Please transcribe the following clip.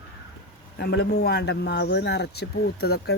നമ്മൾ മൂവാണ്ടൻ മാവ് നിറച്ച് പൂത്തതൊക്കെ.